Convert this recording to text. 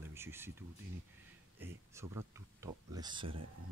Le vicissitudini e soprattutto l'essere.